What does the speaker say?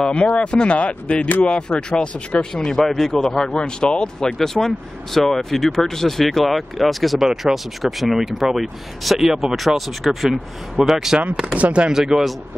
More often than not, they do offer a trial subscription when you buy a vehicle with the hardware installed, like this one. So if you do purchase this vehicle, ask us about a trial subscription and we can probably set you up with a trial subscription with XM. Sometimes they go as